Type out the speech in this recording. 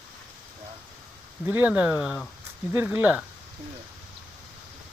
இதுலேயே அந்த இது இருக்குல்ல.